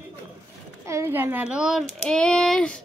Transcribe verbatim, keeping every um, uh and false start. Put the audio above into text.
El ganador es.